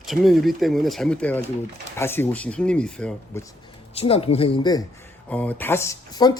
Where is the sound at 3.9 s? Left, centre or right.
Centre.